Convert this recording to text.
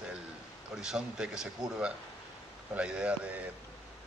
El horizonte que se curva con la idea de